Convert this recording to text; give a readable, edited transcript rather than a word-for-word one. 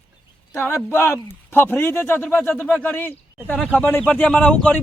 તારે ફફરી તે ચતુર્ભા ચતુર્ભા કરી, એ તને ખબર નહીં પડતી અમારે શું કરી.